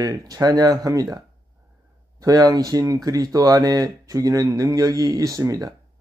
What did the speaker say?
찬양합니다. 토양신 그리스도 안에 죽이는 능력이 있습니다.